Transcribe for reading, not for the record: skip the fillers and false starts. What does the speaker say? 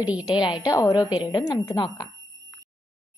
Detail ആയിട്ട് ഓരോ പീരീഡും നമുക്ക് നോക്കാം.